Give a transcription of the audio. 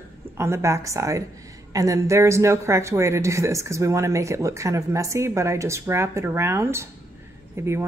on the back side. And then there's no correct way to do this because we want to make it look kind of messy, but I just wrap it around. Maybe you want